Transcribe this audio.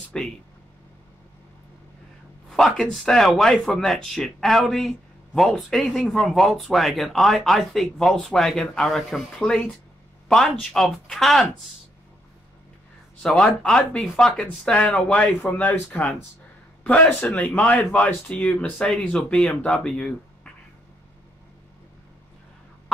Speed. Fucking stay away from that shit. Audi, anything from Volkswagen. I think Volkswagen are a complete bunch of cunts. So I'd be fucking staying away from those cunts. Personally, my advice to you, Mercedes or BMW,